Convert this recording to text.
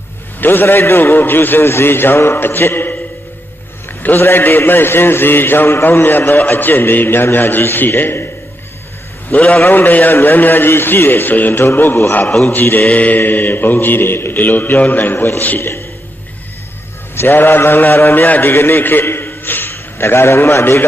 ဒုစရိုက်တို့ကိုဖြူစင်စေကြောင်းအကျင့် ဒုစရိုက်တွေသန့်ရှင်းစေကြောင်းကောင်းမြတ်သောအကျင့်တွေများများကြီးရှိတယ်။သူတော်ကောင်းတရားများများကြီးရှိတယ်ဆိုရင် ထိုပုဂ္ဂိုလ်ဟာဘုန်းကြီးတယ် ဘုန်းကြီးတယ်လို့ဒီလိုပြောနိုင်ခွင့်ရှိတယ်။ ဆရာတော်သံဃာတော်များ ဒီကနေ့ခေတ် တရားတော်မဒီက